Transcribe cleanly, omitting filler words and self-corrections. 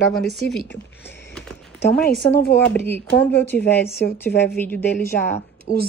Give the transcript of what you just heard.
Gravando esse vídeo. Então é isso, eu não vou abrir. Quando eu tiver, se eu tiver vídeo dele já usando.